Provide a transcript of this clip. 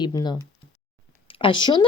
А що